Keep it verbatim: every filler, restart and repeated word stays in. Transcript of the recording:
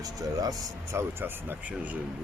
Jeszcze raz, cały czas na Księżym.